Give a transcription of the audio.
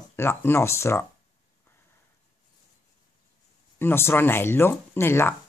Il nostro anello nella